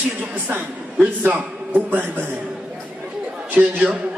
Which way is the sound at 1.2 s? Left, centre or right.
Right.